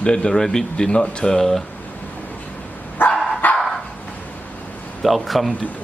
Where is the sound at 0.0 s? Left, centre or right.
Centre.